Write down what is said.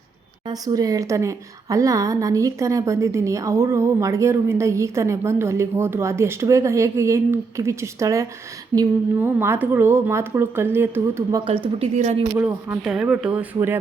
ಸೂರ್ಯ ಹೇಳ್ತಾನೆ, ಅಲ್ಲ ನಾನು ಈಗ ತಾನೇ ಬಂದಿದ್ದೀನಿ, ಅವರು ಅಡುಗೆ ರೂಮಿಂದ ಈಗ ತಾನೇ ಬಂದು ಅಲ್ಲಿಗೆ ಹೋದರು, ಅದು ಎಷ್ಟು ಬೇಗ ಹೇಗೆ ಏನು ಕಿವಿ ಚುಚ್ತಾಳೆ, ನಿಮ್ಮ ಮಾತುಗಳು ಕಲಿತು ತುಂಬ ಕಲ್ತು ಬಿಟ್ಟಿದ್ದೀರಾ ನೀವುಗಳು ಅಂತ ಹೇಳ್ಬಿಟ್ಟು ಸೂರ್ಯ.